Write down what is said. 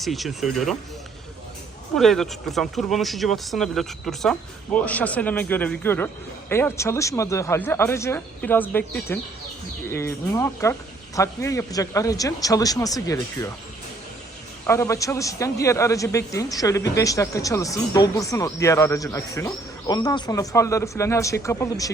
İçin söylüyorum. Buraya da tuttursam, turbonun şu cıvatasına bile tuttursam bu şaseleme görevi görür. Eğer çalışmadığı halde aracı biraz bekletin. Muhakkak takviye yapacak aracın çalışması gerekiyor. Araba çalışırken diğer aracı bekleyin. Şöyle bir 5 dakika çalışsın, doldursun o diğer aracın aküsünü. Ondan sonra farları falan her şey kapalı bir şekilde.